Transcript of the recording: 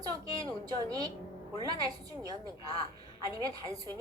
적인 운전이 곤란할 수준이었는가, 아니면 단순히